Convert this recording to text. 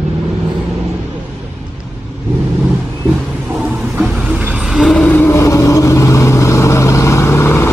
(no speech)